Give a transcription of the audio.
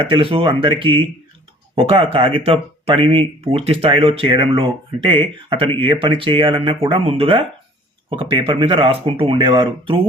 తెలుసు అందరికీ? ఒక కాగిత పనిని పూర్తి స్థాయిలో చేయడంలో, అంటే అతను ఏ పని చేయాలన్నా కూడా ముందుగా ఒక పేపర్ మీద రాసుకుంటూ ఉండేవారు. త్రూ.